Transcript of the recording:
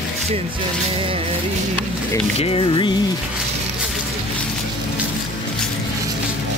Cincinnati. And Gary.